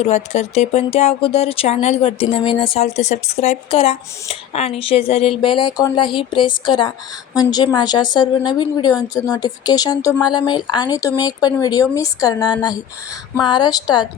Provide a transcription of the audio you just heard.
सुरुवात करते, पण त्या अगोदर चॅनलवरती नवीन असाल तर सबस्क्राईब करा आणि शेजारील बेल आयकॉनलाही प्रेस करा, म्हणजे माझ्या सर्व नवीन व्हिडिओंचं नोटिफिकेशन तुम्हाला मिळेल आणि तुम्ही एक पण व्हिडिओ मिस करणार नाही. महाराष्ट्रात.